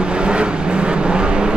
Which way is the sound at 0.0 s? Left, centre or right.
Right.